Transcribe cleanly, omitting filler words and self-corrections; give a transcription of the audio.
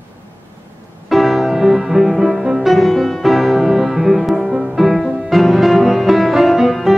(no speech)